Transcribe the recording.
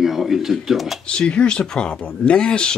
Out into dust. See, here's the problem. NASA